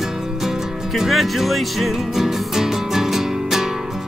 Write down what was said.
Congratulations.